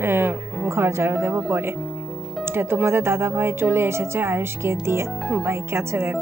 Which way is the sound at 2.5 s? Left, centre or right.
Right.